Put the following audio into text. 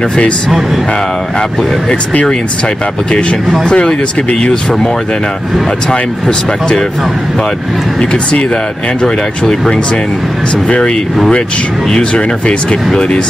Interface experience type application. Clearly this could be used for more than a time perspective, but you can see that Android actually brings in some very rich user interface capabilities.